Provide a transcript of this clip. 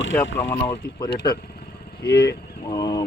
मोठ्या प्रमाणावरती पर्यटक हे.